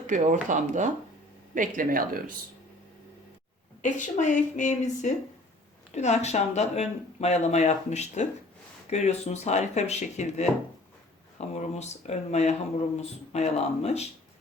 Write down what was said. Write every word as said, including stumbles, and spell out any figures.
Bir ortamda beklemeye alıyoruz. Ekşi maya ekmeğimizi dün akşamdan ön mayalama yapmıştık. Görüyorsunuz, harika bir şekilde hamurumuz, ön maya hamurumuz mayalanmış.